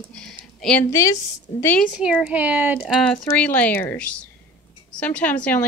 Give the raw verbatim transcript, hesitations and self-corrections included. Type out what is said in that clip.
And this, these here had uh, three layers. Sometimes they only